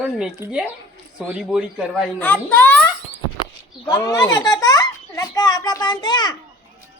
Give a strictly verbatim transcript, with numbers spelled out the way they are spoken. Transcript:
મેકી દે, સોરી બોરી કરવાની નહીં. આ તો ગામમાં જતો તો, નકર આપણા પાસે તો.